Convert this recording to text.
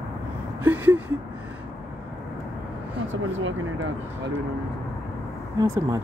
Oh, somebody's walking their dog all the way down there. That's a mad.